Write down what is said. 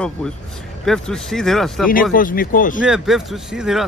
Πέφτουν σίδερα στα Είναι πόδια. Κοσμικός. Ναι, πέφτουν σίδερα.